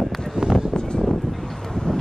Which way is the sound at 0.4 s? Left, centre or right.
Centre.